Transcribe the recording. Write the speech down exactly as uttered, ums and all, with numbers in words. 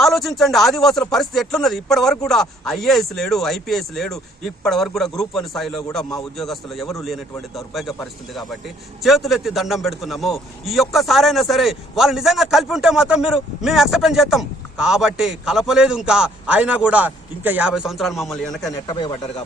ఆలోచించండి, ఆదివాసుల పరిస్థితి ఎట్లున్నది. ఇప్పటి వరకు కూడా ఐఏఎస్ లేడు, ఐపీఎస్ లేడు, ఇప్పటి వరకు కూడా గ్రూప్ వన్ స్థాయిలో కూడా మా ఉద్యోగస్తులు ఎవరు లేనటువంటి దౌర్భాగ్య పరిస్థితి. కాబట్టి చేతులెత్తి దండం పెడుతున్నాము. ఈ ఒక్కసారైనా సరే వాళ్ళు నిజంగా కలిపి ఉంటే మాత్రం మీరు మేము యాక్సెప్ట్ చేస్తాం. కాబట్టి కలపలేదు ఇంకా, అయినా కూడా ఇంకా యాభై సంవత్సరాలు మమ్మల్ని వెనక నెట్టబోయబడ్డారు. కాబట్టి.